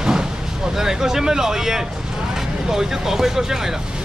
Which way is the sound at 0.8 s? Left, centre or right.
Centre.